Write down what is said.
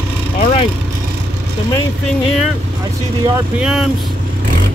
All right, the main thing here, I see the RPMs.